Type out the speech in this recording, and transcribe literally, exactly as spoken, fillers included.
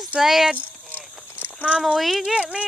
Said, Mama, will you get me